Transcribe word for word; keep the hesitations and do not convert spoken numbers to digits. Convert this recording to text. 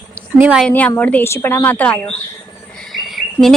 നീ വായോ, നീ അമ്മോട് ദേഷ്യപ്പെടാൻ മാത്രമായോ? നിന്നെ.